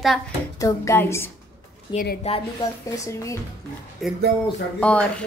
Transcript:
तो गाइस ये रे दादू का फेस रिवील। एकदम। और।